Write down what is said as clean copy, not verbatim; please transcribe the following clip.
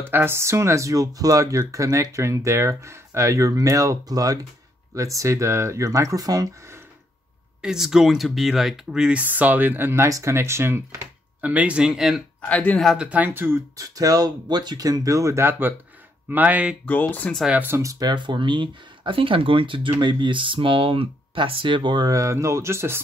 As soon as you'll plug your connector in there, your male plug, let's say your microphone, it's going to be like really solid and nice connection, amazing. And I didn't have the time to tell what you can build with that, but my goal, since I have some spare for me, I think I'm going to do maybe a small passive or no, just a